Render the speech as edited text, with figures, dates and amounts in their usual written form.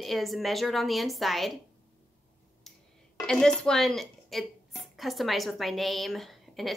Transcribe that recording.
Is measured on the inside. And this one, it's customized with my name, and it